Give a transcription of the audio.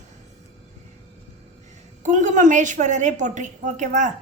குங்குமமேஸ்வரரே போற்றி. ஓகேவா?